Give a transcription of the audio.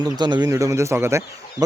तुमचं नवीन व्हिडिओमध्ये स्वागत आहे.